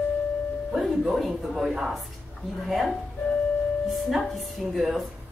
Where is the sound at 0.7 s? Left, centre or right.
Centre.